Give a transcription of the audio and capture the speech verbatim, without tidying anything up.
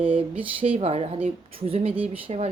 Bir şey var, hani çözemediği bir şey var.